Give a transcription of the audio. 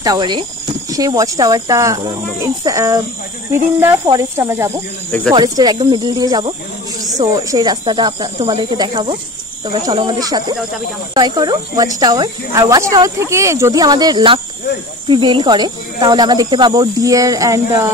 টাওয়ারে, সেই watch টাওয়ারটা within the forest আমরা যাব, ফরেস্টের একদম মিডল দিয়ে যাব। সো সেই রাস্তাটা তোমাদেরকে দেখাবো, তোমরা চলো আমাদের সাথে, ট্রাই করো ওয়াচ টাওয়ার। আর ওয়াচ টাওয়ার থেকে যদি আমাদের লাক প্রিভেল করে তাহলে আমরা দেখতে পাবো ডিয়ার অ্যান্ড।